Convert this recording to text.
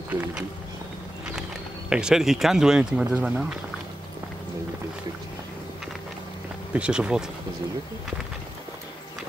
Will he do? Like I said, he can't do anything with this right now. Maybe take pictures. Pictures of what? Is he looking?